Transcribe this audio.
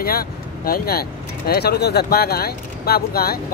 Nhá. Đấy như này. Đấy, sau đó cho giật ba cái, ba bốn cái.